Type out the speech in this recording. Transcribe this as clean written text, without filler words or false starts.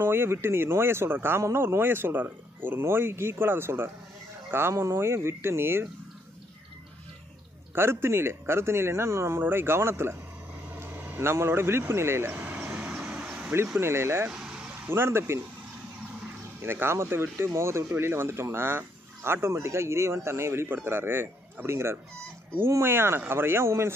நோயை விட்டு நீர், நோயை சொல்கிறார். காமம்னா ஒரு நோயை சொல்கிறார், ஒரு நோய்க்கு ஈக்குவலாக அதை சொல்கிறார். காம நோயை விட்டு நீர் கருத்து நிலை, கருத்து நிலைன்னா நம்மளோட கவனத்தில், நம்மளோட விழிப்பு நிலையில் உணர்ந்த பின் இந்த காமத்தை விட்டு மோகத்தை விட்டு வெளியில் வந்துட்டோம்னா ஆட்டோமேட்டிக்காக இறைவன் தன்னை வெளிப்படுத்துகிறாரு அப்படிங்கிறார். ஊமையான அவரை ஏன் ஊமைன்னு